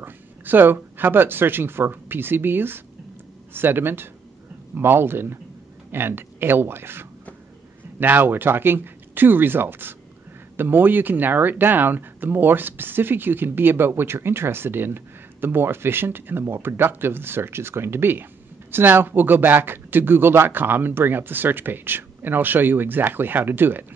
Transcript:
So how about searching for PCBs, sediment, Malden, and alewife? Now we're talking two results. The more you can narrow it down, the more specific you can be about what you're interested in, the more efficient and the more productive the search is going to be. So now we'll go back to google.com and bring up the search page, and I'll show you exactly how to do it.